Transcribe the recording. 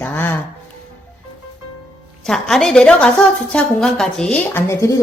자, 아래 내려가서 주차 공간까지 안내 드리도록.